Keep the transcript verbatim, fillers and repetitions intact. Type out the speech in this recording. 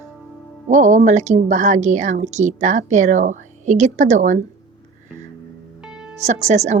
Oo, malaking bahagi ang kita, pero higit pa doon, success ang.